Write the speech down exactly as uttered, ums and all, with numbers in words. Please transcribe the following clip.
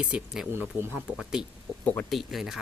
สิบ ในอุณหภูมิห้องปกติปกติเลยนะครับ